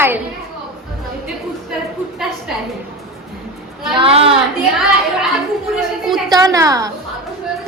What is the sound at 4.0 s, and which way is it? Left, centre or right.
Speech, right.